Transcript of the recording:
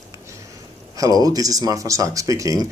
Hello, this is Marc Firsach speaking.